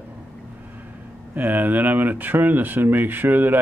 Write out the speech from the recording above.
And then I'm going to turn this and make sure that